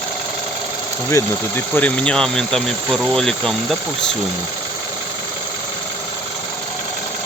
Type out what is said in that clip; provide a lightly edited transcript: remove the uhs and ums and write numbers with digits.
Видно тут і по ремням, і там, і по роликам, да по всьому.